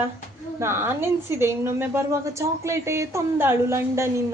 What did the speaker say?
ನಾನು ಎನ್ಸಿದೆ ಇನ್ನೊಮ್ಮೆ ಬರುವಾಗ ಚಾಕ್ಲೇಟೇ ತಂದಾಳು ಲಂಡನ್ನಿಂದ.